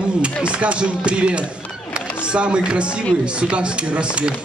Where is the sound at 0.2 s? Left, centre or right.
Right.